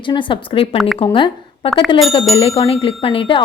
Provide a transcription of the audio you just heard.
Subscribe பண்ணிக்கோங்க. பக்கத்தில் இருக்க பெல் ஐக்கானையும் கிளிக் பண்ணிவிட்டு.